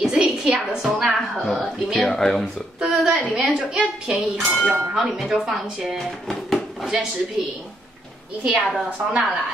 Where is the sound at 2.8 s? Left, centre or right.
Centre.